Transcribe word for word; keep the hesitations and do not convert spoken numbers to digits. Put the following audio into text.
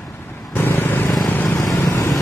(no speech)